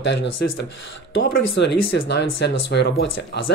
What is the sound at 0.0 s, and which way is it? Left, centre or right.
Speech, left.